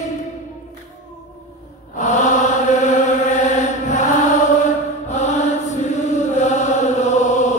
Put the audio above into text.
Honor and power unto the Lord.